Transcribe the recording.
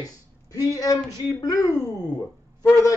PMG Blue for the